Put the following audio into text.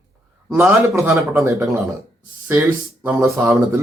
നാല് പ്രധാനപ്പെട്ട നേട്ടങ്ങളാണ് സെയിൽസ് നമ്മുടെ സ്ഥാപനത്തിൽ.